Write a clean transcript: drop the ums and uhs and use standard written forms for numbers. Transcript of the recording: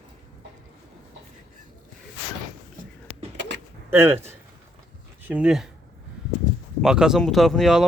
Evet. Şimdi makasın bu tarafını yağlamak.